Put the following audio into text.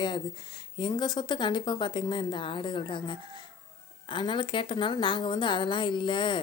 கிடையாது. எங்கள் சொத்து கண்டிப்பாக பார்த்திங்கன்னா இந்த ஆடுகள் தாங்க. அதனால் கேட்டனால நாங்கள் வந்து அதெல்லாம் இல்லை.